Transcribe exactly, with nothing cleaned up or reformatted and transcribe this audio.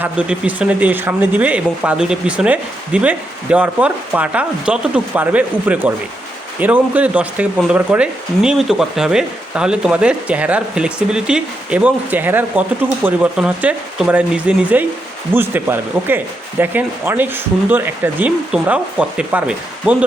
হাত দুটি পিছনে দিয়ে সামনে দিবে এবং পা দুটি পিছনে দিবে। দেওয়ার পর পাটা যতটুকু পারবে উপরে করবে। এরকম করে দশ থেকে পনেরো বার করে নিয়মিত করতে হবে। তাহলে তোমাদের চেহারার ফ্লেক্সিবিলিটি এবং চেহারার কতটুকু পরিবর্তন হচ্ছে তোমরা নিজে নিজেই বুঝতে পারবে। ওকে, দেখেন অনেক সুন্দর একটা জিম, তোমরাও করতে পারবে বন্ধু।